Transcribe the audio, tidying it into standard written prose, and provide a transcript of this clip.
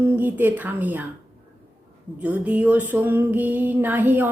ইঙ্গিতে থামিয়া। যদিও সঙ্গী নাহি।